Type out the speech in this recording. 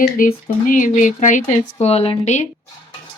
తీసుకొని ఇవి ఫ్రై చేసుకోవాలండి.